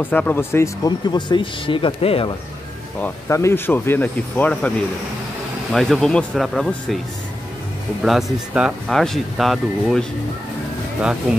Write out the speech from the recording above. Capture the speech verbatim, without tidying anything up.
Mostrar pra vocês como que vocês chegam até ela. Ó, tá meio chovendo aqui fora, família, mas eu vou mostrar pra vocês. O Brás está agitado hoje, tá com